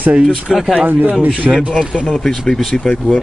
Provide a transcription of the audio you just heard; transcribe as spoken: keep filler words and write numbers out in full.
Just gonna, Okay, only admission. Yeah, but I've got another piece of B B C paperwork.